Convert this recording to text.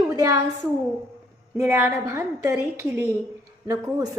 उद्या असू निळ्या नभांत रेखिली, नकोस.